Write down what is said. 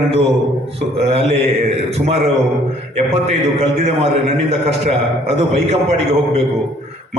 ಒಂದು ಅಲ್ಲಿ ಸುಮಾರು 75 ಕಳೆದಿದೆ ಮಾರ್ರೆ, ನನ್ನಿಂದ ಕಷ್ಟ, ಅದು ಬೈಕಂಪಾಡಿಗೆ ಹೋಗಬೇಕು.